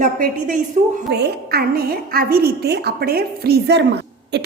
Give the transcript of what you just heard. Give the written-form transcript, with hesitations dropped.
લપેટી દઈશું. હવે આને આવી રીતે આપણે ફ્રીઝરમાં.